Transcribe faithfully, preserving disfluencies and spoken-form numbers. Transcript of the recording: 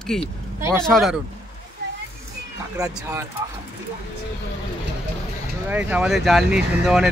কি অসাধারণ কাঁকড়ার ঝাল। আমাদের জার্নি সুন্দরবনের।